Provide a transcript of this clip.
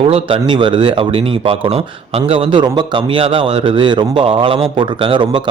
எவ்வளோ தண்ணி வருது அப்படின்னு நீங்கள் பார்க்கணும். அங்கே வந்து ரொம்ப கம்மியாக தான் வருது, ரொம்ப ஆழமாக போட்டிருக்காங்க, ரொம்ப.